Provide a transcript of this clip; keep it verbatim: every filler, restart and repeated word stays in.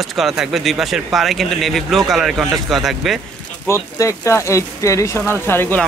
করা থাকবে, দুই পাশের পাড়ে কিন্তু নেভি ব্লু কালারের কন্ট্রাস্ট করা থাকবে। প্রত্যেকটা এই ট্রেডিশনাল শাড়িগুলো।